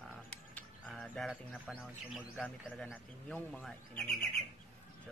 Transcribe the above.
darating na panahon. So magagamit talaga natin yung mga itinanim natin.